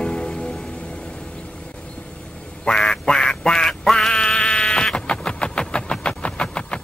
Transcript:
Wah, wah, wah, wah.